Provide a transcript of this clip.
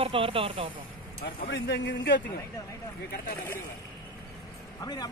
வரட்டும் வரட்டும் வரட்டும் வரட்டும். அப்படி இந்த இங்க வச்சுங்க.